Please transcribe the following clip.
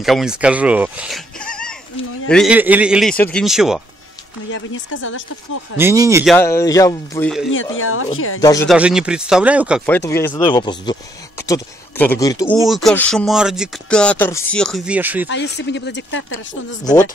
Никому не скажу. Ну, или все-таки ничего? Ну, я бы не сказала, что плохо. Не-не-не, я Нет, я вообще даже не представляю, как, поэтому я и задаю вопрос. Кто-то говорит: ой, кошмар, диктатор всех вешает. А если бы не было диктатора, что у нас было? Вот.